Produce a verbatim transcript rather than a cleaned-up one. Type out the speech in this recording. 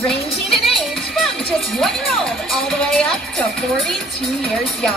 Ranging in age from just one year old all the way up to forty-two years young.